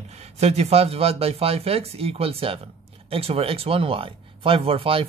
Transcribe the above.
35 divided by 5x equals 7. X over x 1 y. 5 over 5.